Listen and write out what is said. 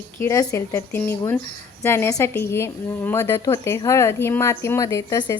कीड असेल तर ती निघून जाण्यासाठी ही मदत होते. हळद ही मातीमध्ये तसेच.